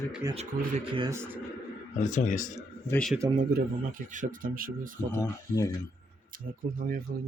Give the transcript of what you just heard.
Aczkolwiek jest. Ale co jest? Weź się tam na górę, bo Mak jak szedł, tam jeszcze były schody. Aha, nie wiem. Ale kurwa, ja wolę.